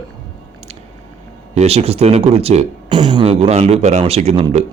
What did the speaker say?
യേശുക്രിസ്തുവിനെക്കുറിച്ച് ഖുർആനിൽ പരാമർശിക്കുന്നുണ്ട്.